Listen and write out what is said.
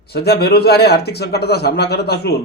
सध्या बेरोजगार हे आर्थिक संकटाचा सामना करत असून.